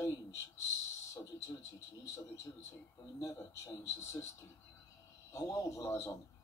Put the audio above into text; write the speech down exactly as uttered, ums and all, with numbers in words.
Change subjectivity to new subjectivity, but we never change the system. The whole world relies on.